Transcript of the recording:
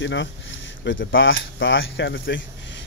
You know, with the ba, ba kind of thing.